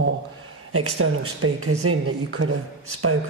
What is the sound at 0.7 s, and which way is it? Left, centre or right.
Speech, right.